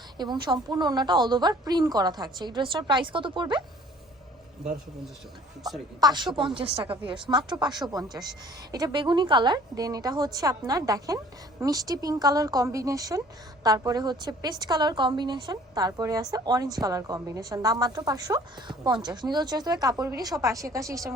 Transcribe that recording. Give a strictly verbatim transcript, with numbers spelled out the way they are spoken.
এবং সম্পূর্ণ ওড়নাটা all over print করা থাকছে। এই ড্রেসটার প্রাইস কত পড়বে? বারোশো পঞ্চাশ টাকা, সরি। পাঁচশো পঞ্চাশ টাকা ভিউয়ার্স, মাত্র পাঁচশো পঞ্চাশ। এটা বেগুনি কালার, দেন এটা হচ্ছে আপনার দেখেন মিষ্টি pink colour combination, তারপরে হচ্ছে paste colour combination, তারপরে আছে orange colour combination. দাম মাত্র পাঁচশো পঞ্চাশ। নিতে হচ্ছে কাপড় বিডি সব আশি একাশি।